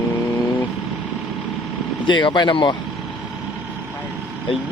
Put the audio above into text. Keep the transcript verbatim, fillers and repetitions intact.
ม เจ๊เขาไปนำบ่ ไป ไอ้